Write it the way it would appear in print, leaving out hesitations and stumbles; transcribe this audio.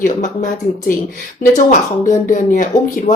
เยอะมากๆจริง ๆ ในจังหวะของเดือนเดือนนี้อุ้มคิดว่า